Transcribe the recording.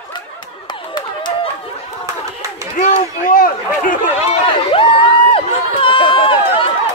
Group 1.